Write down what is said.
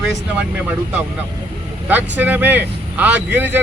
వేసినామని మేము అడుగుతా ఉన్నాం. తక్షణమే ఆ గిరిజన